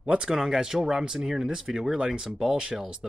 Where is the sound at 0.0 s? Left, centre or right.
Right.